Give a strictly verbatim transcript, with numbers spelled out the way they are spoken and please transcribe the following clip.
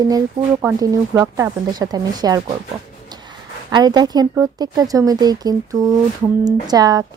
দিনের পুরো কন্টিনিউ ভ্লগটা আপনাদের সাথে আমি শেয়ার করব। আর দেখেন, প্রত্যেকটা জমিতেই কিন্তু ধুমচা।